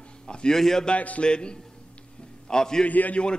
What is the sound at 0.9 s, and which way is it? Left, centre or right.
Speech, left.